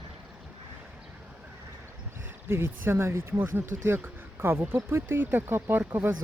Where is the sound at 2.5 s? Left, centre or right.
Right.